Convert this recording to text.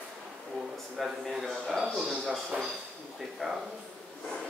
A cidade é bem agradável, a organização impecável.